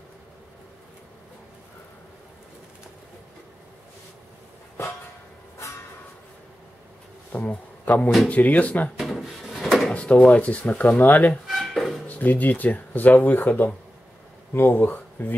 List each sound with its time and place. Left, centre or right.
7.3 s speech: left
9.2 s drawer open or close: centre
9.9 s speech: left
11.4 s a sound: centre
12.1 s speech: left